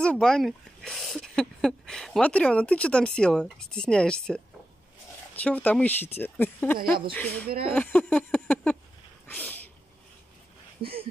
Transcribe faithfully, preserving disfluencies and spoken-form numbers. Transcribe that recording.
Зубами. Матрена, ты что там села? Стесняешься? Что вы там ищете? Да, яблочки выбираю.